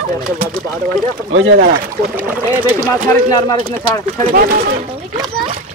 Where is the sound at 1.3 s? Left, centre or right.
Right.